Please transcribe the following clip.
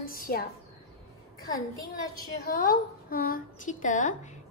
小，肯定了之后啊，记得。